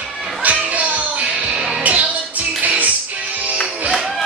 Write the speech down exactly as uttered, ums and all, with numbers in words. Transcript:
And a color T V screen.